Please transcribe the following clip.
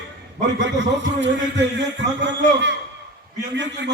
మరి గత సంవత్సరం ఏదైతే ఇదే ప్రాంగణంలో మీ అందరికీ.